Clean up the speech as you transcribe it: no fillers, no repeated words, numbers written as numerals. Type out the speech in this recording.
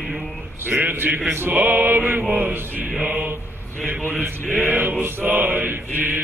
Свет тихой славы воссия, Микулиц Еву.